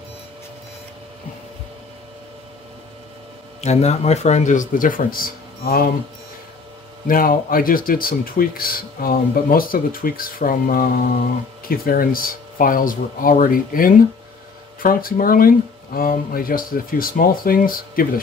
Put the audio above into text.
And that, my friend, is the difference. Now, I just did some tweaks, but most of the tweaks from Keith Varon's files were already in Tronxy Marlin. I adjusted a few small things, give it a